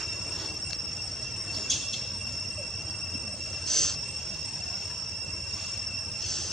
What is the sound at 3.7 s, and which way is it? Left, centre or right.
Train wheels squealing, centre.